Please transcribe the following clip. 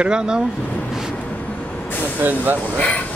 Could have gotten that one. I fit into that one, right?